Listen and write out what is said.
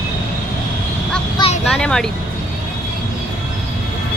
ನಾನೇ ಮಾಡಿದ್ದು.